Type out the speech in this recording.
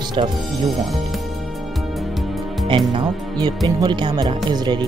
Stuff you want. And now your pinhole camera is ready.